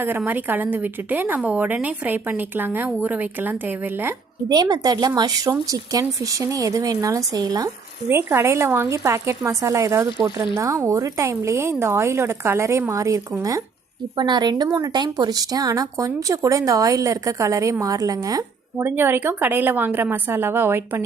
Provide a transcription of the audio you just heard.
ஆகிற மாதிரி கலந்து விட்டுட்டு நம்ம உடனே ஃப்ரை பண்ணிக்கலாங்க. ஊற வைக்கலாம் தேவையில்லை. இதே மெத்தடில் மஷ்ரூம், சிக்கன், ஃபிஷ்ஷுன்னு எது வேணாலும் செய்யலாம். இதே கடையில் வாங்கி பேக்கெட் மசாலா ஏதாவது போட்டிருந்தா ஒரு டைம்லேயே இந்த ஆயிலோட கலரே மாறி இருக்குங்க. இப்போ நான் 2-3 டைம் பொரிச்சிட்டேன். ஆனால் கொஞ்சம் கூட இந்த ஆயிலில் இருக்க கலரே மாறலைங்க. முடிஞ்ச வரைக்கும் கடையில் வாங்குகிற மசாலாவை அவாய்ட் பண்ணி.